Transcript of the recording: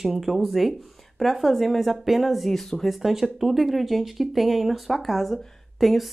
Que eu usei para fazer, mas apenas isso. O restante é tudo ingrediente que tem aí na sua casa, tenho